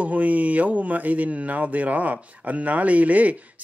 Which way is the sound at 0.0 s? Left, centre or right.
Right.